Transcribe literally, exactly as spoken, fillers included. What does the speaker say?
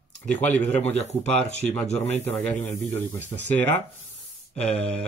dei quali vedremo di occuparci maggiormente magari nel video di questa sera. Eh,